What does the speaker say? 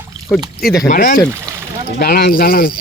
এই দেখেন, দেখছেন? দাঁড়ান দাঁড়ান।